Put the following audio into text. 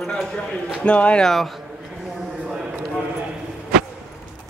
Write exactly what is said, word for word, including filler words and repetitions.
No, I know.